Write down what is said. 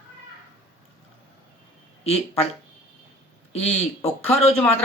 ఈ ఒక్కరోజు మాత్రం.